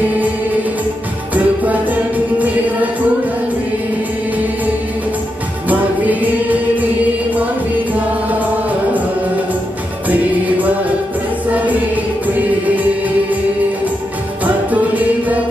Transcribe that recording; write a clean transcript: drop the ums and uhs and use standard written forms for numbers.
കൃപ തൻ നിറകുടമേ, മഹിയിൽ നീ മഹിതാ ദൈവപ്രസവിത്രീ, അതുലിത.